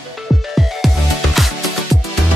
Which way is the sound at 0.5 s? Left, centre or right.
Centre.